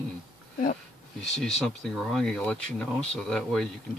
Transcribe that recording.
Yep. If you see something wrong, he'll let you know, so that way you can